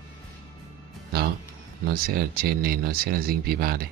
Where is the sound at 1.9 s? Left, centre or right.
Right.